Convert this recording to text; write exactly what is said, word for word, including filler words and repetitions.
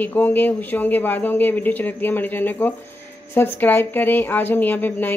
ठीक होंगे, खुश होंगे, आबाद होंगे। वीडियो अच्छी लगती है हमारे चैनल को सब्सक्राइब करें। आज हम यहाँ पे बनाएंगे।